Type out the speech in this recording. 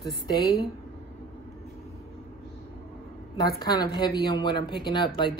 To stay. That's kind of heavy on what I'm picking up. Like,